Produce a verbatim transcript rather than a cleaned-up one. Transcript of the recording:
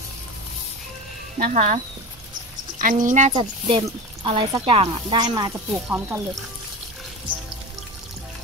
นะคะ อันนี้น่าจะเดมอะไรสักอย่างอะได้มาจะปลูกพร้อมกันเลย